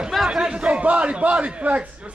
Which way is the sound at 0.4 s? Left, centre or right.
Right.